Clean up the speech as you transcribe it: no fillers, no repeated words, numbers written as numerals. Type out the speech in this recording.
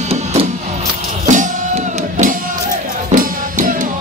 (no speech)